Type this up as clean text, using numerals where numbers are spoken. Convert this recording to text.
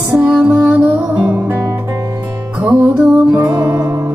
様の子供。